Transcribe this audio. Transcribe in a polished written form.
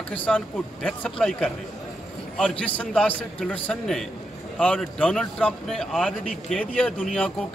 पाकिस्तान को death supply कर रहे हैं और जिस अंदाज से टिलरसन ने और डोनाल्ड ट्रंप ने ऑलरेडी कह दिया दुनिया को।